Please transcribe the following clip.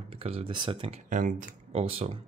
because of this setting, and also